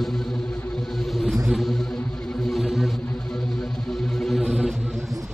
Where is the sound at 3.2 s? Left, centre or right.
Centre.